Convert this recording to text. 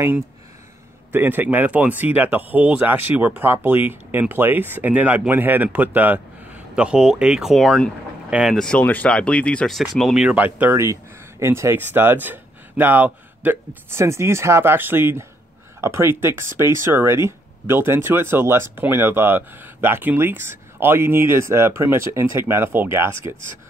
The intake manifold and see that the holes actually were properly in place. And then I went ahead and put the whole acorn and the cylinder stud. I believe these are 6 millimeter by 30 intake studs. Now, since these have actually a pretty thick spacer already built into it, so less point of vacuum leaks, all you need is pretty much intake manifold gaskets.